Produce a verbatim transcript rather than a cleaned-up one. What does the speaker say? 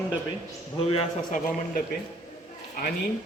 मंडप आहे, भव्य असा सभा मंडप आहे आणि.